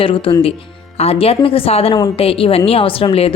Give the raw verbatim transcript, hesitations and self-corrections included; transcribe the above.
జరుగుతుంది. ఆధ్యాత్మిక సాధన ఉంటే ఇవన్నీ అవసరం లేదు.